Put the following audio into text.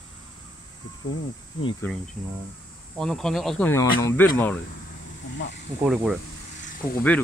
適当にこっちに行けるんしな。あの金、あそこにベルもある。これこれ。ここベル。